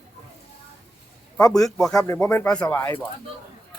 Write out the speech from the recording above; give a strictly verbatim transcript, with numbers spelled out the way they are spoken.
ปลาบึกบ่ครับเนี่ยบ่แม่นปลาสวายบ่